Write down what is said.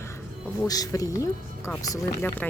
Wash Free, капсули для прання.